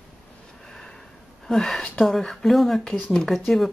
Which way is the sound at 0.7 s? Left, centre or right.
Centre.